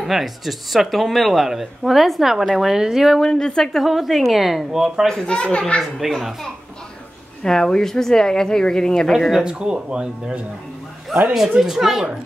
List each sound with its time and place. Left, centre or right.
0.0 s speech: centre
3.2 s speech: centre
3.8 s speech: centre
5.0 s speech: centre
7.4 s speech: centre
9.4 s speech: centre
11.1 s speech: centre